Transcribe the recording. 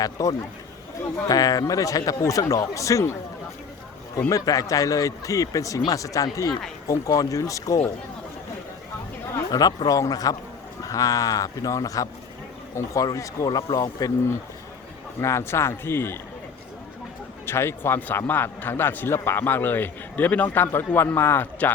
8 ต้น แต่ไม่ได้ใช้ตะปูสักดอก ซึ่ง ผมไม่แปลกใจเลยที่เป็นสิ่งมหัศจรรย์ที่องค์กรยูเนสโก รับรองนะครับ พี่น้องนะครับ องค์กรยูเนสโกรับรองเป็น งานสร้างที่ ใช้ความสามารถทางด้านศิลปะมากเลย เดี๋ยวพี่น้องตามต่อยกวันมาจะ